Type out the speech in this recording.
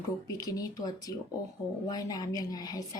ลุคบิกินี่ตัวจิ๋ว โอ้โห ว่ายน้ำยังไงให้แซ่บ